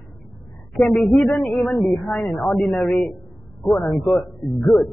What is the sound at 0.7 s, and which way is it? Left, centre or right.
A man's voice, centre.